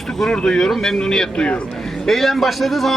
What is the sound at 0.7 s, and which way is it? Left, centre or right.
Speech, centre.